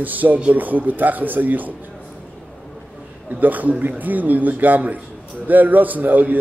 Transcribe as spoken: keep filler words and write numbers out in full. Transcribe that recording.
סוף ברוך הוא בתכלית הייחוד. איז דאך הוא בגילוי לגמרי. דער רצון העליון.